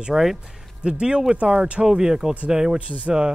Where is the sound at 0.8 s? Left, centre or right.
Right.